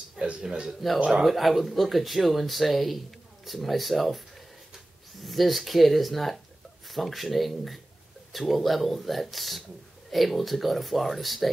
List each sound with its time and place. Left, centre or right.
0.2 s a man's voice: right
0.7 s speech: centre
5.2 s speech: centre